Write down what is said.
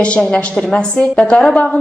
Gerçəkləşdirməsi və Qarabağın.